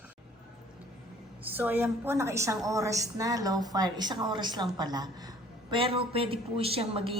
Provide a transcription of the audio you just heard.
So, ayan po, naka-isang oras na, low fire. Isang oras lang pala. Pero pwede po siyang maging